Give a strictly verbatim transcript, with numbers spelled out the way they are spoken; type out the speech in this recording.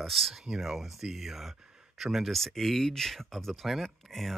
You know, the uh, tremendous age of the planet and